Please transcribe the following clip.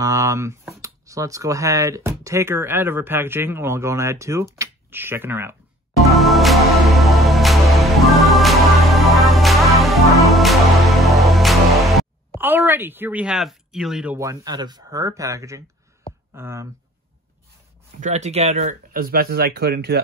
So let's go ahead, take her out of her packaging, and we'll go ahead to checking her out. Alrighty, here we have Elita 1 out of her packaging. Tried to get her as best as I could into